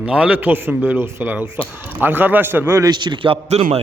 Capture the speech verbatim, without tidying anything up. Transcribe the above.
Lanet olsun böyle ustalara usta. Arkadaşlar böyle işçilik yaptırmayın.